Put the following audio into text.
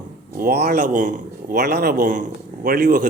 வாழவும் வளரவும் வழிவகு.